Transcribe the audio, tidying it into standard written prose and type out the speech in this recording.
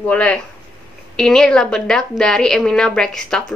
Boleh. Ini adalah bedak dari Emina Break Stuff.